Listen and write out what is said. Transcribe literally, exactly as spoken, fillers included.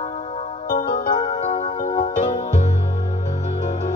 (no speech)